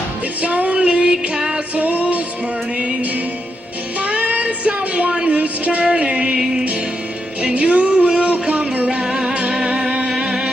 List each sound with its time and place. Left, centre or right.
0.4 s music: right
1.8 s music: right
4.0 s child singing: right
7.4 s a sound: right
9.0 s music: right